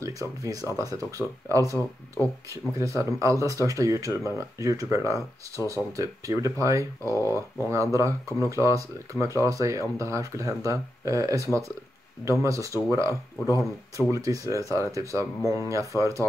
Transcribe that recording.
Liksom. Det finns andra sätt också. Alltså, och man kan säga så här, de allra största youtuberna, så som typ PewDiePie och många andra, kommer nog klara sig om det här skulle hända. Eftersom att de är så stora och då har de troligtvis så här, typ så här, många företag.